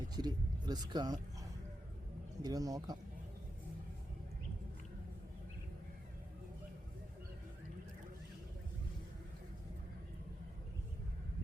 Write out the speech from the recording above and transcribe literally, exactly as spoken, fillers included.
ഇച്ചിരി റിസ്ക്കാണ്, എങ്കിലും നോക്കാം.